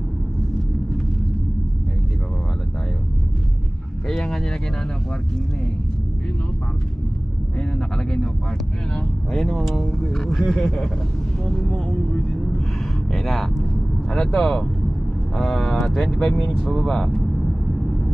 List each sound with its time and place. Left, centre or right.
4.1 s vehicle: centre
7.5 s speech: centre
9.3 s speech: centre
11.5 s a sound: centre
14.1 s speech: centre
15.8 s a sound: centre
16.1 s speech: centre